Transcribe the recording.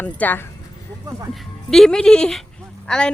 จ้ะ ดีไม่ดี อะไร